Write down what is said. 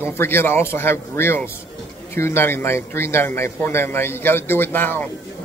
Don't forget, I also have grills, $2.99, $3.99, $4.99. You got to do it now.